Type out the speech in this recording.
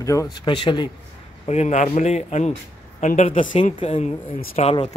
जो स्पेशली, और ये normally under the sink install होता।